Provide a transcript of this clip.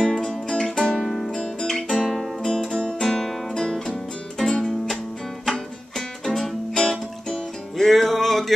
Well,